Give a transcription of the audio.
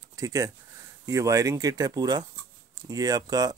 ठीक है, ये वायरिंग किट है पूरा। ये आपका।